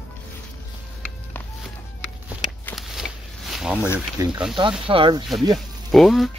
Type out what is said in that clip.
Ah, mas eu fiquei encantado com essa árvore, sabia? Porra.